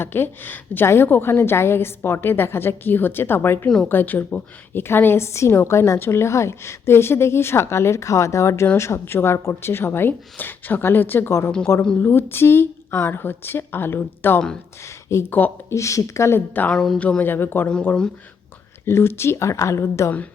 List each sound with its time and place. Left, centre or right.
0.0 s a woman's voice: left
11.7 s a woman's voice: left
15.7 s speech: left
16.7 s speech: centre
17.0 s speech: centre
17.2 s a woman's voice: left
18.9 s speech: left